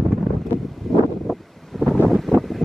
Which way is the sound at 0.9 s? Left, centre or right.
Centre.